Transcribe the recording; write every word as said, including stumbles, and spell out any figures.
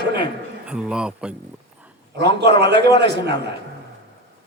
শোনেন। আল্লাহু আকবার। রং করবার লাগে বানাইছেন আল্লাহ।